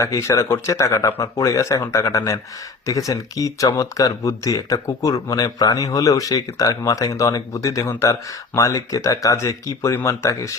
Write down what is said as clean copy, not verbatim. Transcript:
তাকে ইশারা করছে, টাকাটা আপনার পড়ে গেছে, এখন টাকাটা নেন। দেখেছেন কি চমৎকার বুদ্ধি! একটা কুকুর মানে প্রাণী হলেও সে তার মাথায় কিন্তু অনেক বুদ্ধি। দেখুন তার মালিককে তার কাজে কি পরিমাণ তাকে।